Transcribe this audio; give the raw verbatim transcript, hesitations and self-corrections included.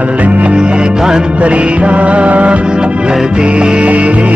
አለኝ ካንተ ሌላ ሕይወቴ።